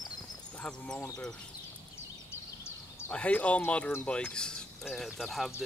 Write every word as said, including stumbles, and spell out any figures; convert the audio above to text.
To have a moan about. I hate all modern bikes uh, that have the